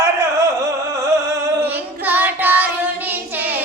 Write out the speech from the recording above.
వెంకటార్యుని.